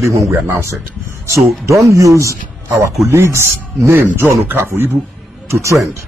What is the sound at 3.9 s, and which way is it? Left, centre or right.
Speech, right.